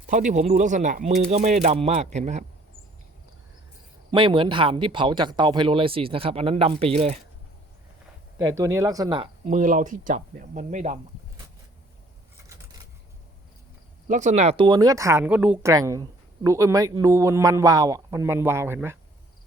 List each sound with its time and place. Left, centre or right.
0.1 s speech: right
4.1 s speech: right
8.4 s speech: centre; by 11.4 s right
14.1 s speech: right; by 18.9 s centre